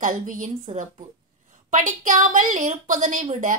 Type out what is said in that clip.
கல்வியின் சிறப்பு. படிக்காமல் இருப்பதனை விட